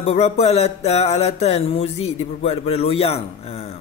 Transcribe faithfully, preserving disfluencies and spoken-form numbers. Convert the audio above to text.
Beberapa alat, uh, alatan muzik diperbuat daripada loyang. Ha.